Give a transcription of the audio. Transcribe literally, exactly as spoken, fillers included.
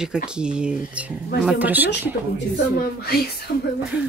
Какие эти матрешки. Самая, самая.